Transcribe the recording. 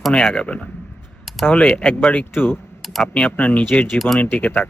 কখনোই আগাবে না। তাহলে একবার একটু আপনি আপনার নিজের জীবনের দিকে তাকান।